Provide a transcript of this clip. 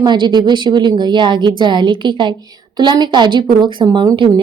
माझे दिव्य शिवलिंग या आगीत जळाले की काय? तुला मी काळजीपूर्वक सांभाळून ठेवण्यास.